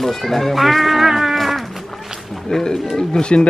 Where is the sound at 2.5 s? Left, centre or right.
Centre.